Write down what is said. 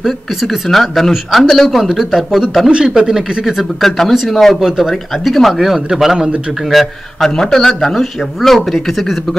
கிசுகிசுனா தனுஷ். அந்த அளவுக்கு வந்துட்டு தற்போது தனுஷை பத்தின கிசுகிசுப்புகள் தமிழ் சினிமாவை பொறுத்த வரைக்கும் அதிகமாகவே வந்துட்டு வலம் வந்துட்டு இருக்குங்க. அது மட்டும் இல்ல, தனுஷ் எவ்வளவு பெரிய கிசுகிசுப்புகள்.